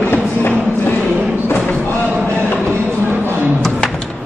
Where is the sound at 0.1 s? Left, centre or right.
Left.